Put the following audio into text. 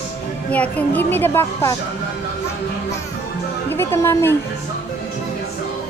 Yeah, can give me the backpack. Give it to mommy.